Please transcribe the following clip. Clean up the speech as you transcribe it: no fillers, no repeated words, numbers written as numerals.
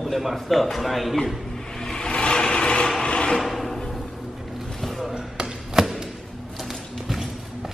Opening my stuff when I ain't here.